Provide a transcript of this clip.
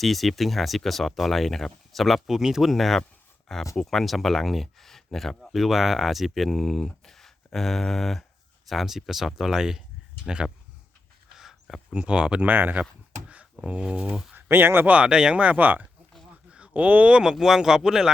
40-50 กระสอบต่อไร่นะครับสำหรับผู้มีทุนนะครับปลูกมันสำปะหลังนี่นะครับ หรือว่าอาจสิเป็น30 กระสอบต่อไร่นะครับ กับคุณพ่อเพิ่นมานะครับ โอ้ ไม่หยังละพ่อได้หยังมาพ่อ โอ้หมกม่วงขอบคุณหลายๆ